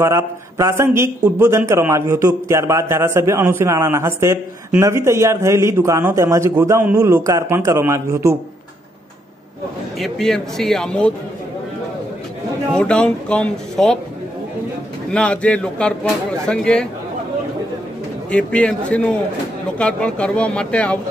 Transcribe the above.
દ્વારા પ્રાસંગિક ઉદ્બોધન કરવામાં આવ્યું હતું. ત્યારબાદ ધારાસભ્ય અનુશ્રી રાણાના હસ્તે નવી તૈયાર થયેલી દુકાનો તેમજ ગોડાઉનનું લોકાર્પણ કરવામાં આવ્યું હતું. એપીએમસી આમોદ ગોડાઉન કમ શોપના આજે લોકાર્પણ પ્રસંગે એપીએમસીનું લોકાર્પણ કરવા માટે.